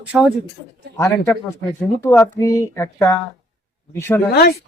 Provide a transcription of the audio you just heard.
সহযোগিতা। আরেকটা প্রশ্ন, যেহেতু আপনি একটা মিশনারি।